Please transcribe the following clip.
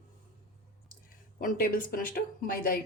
1 table ಸ್ಪೂನಷ್ಟು ಮೈದಾ ಹಿಟ್ಟು.